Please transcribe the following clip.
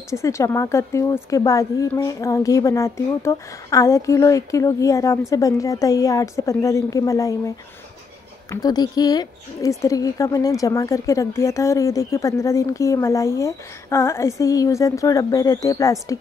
अच्छे से जमा करती हूँ, उसके बाद ही मैं घी बनाती हूँ। तो आधा किलो 1 किलो घी आराम से बन जाता है ये 8 से 15 दिन की मलाई में। तो देखिए इस तरीके का मैंने जमा करके रख दिया था। और ये देखिए 15 दिन की ये मलाई है। ऐसे ही use and throw डब्बे रहते हैं प्लास्टिक।